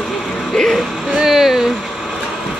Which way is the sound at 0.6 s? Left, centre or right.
Centre.